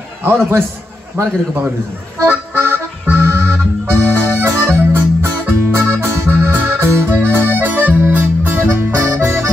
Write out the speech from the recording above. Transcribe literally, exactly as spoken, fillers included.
Ahora pues, márquele, compadre.